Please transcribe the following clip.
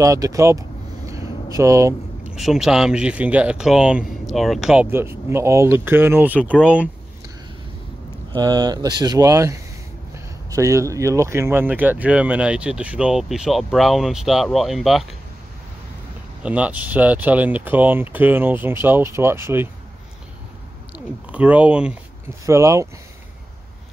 The cob. So sometimes you can get a corn or a cob that not all the kernels have grown. This is why. So you're looking when they get germinated, they should all be sort of brown and start rotting back. And that's telling the corn kernels themselves to actually grow and fill out.